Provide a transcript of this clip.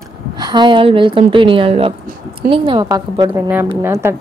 Hi all, welcome to Iniya vlog. இன்றைக்கி நம்ம பார்க்க போகிறது என்ன அப்படின்னா,